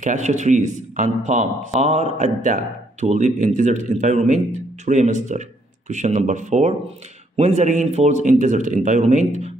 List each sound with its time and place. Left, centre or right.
0.0 s a man's voice: right